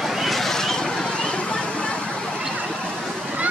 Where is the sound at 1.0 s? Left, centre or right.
Left.